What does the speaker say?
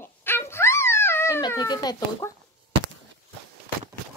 Em mẹ thấy cái này tối quá.